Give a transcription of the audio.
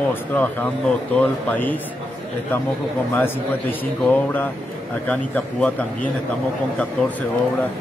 Estamos trabajando todo el país, estamos con más de 55 obras, acá en Itapúa también estamos con 14 obras.